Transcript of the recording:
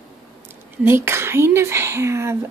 And they kind of have